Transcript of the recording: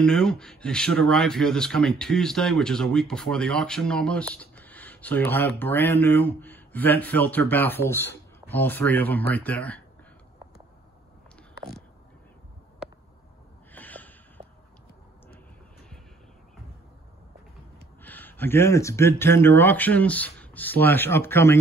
New. They should arrive here this coming Tuesday, which is a week before the auction almost. So you'll have brand new vent filter baffles, all three of them right there. Again, it's BidTender Auctions slash upcoming